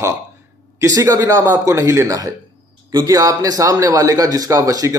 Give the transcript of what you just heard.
किसी का भी नाम आपको नहीं लेना है, क्योंकि आपने सामने वाले का जिसका वशीकरण।